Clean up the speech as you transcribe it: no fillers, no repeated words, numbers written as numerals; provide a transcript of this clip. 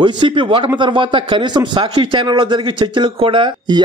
YCP ఓటమి తర్వాత కనీసం సాక్షి ఛానల్లో జరిగే చర్చలకు కూడా ఈ